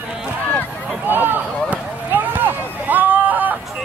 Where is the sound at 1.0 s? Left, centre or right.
Right.